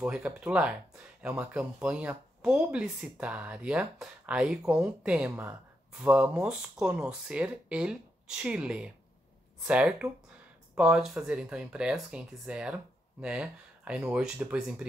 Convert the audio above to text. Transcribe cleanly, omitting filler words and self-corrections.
Vou recapitular. É uma campanha publicitária aí com o tema Vamos Conocer el Chile, certo? Pode fazer então impresso, quem quiser, né? Aí no Word depois imprime.